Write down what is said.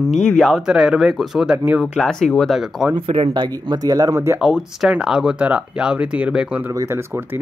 ನೀವು ಯಾವ ಥರ ಇರಬೇಕು ಸೊ that ನೀವು ಕ್ಲಾಸಿಗೆ ಹೋದಾಗ ಕಾನ್ಫಿಡೆಂಟ್ ಆಗಿ ಮತ್ತು ಎಲ್ಲರ ಮಧ್ಯೆ ಔಟ್ಸ್ಟ್ಯಾಂಡ್ ಆಗೋ ಥರ ಯಾವ ರೀತಿ ಇರಬೇಕು ಅನ್ನೋದ್ರ ಬಗ್ಗೆ ತಿಳಿಸ್ಕೊಡ್ತೀನಿ.